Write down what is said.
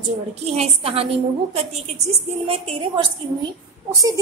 जो लड़की है इस कहानी में, वो कहती है कि जिस दिन मैं 13 वर्ष की हुई उसी।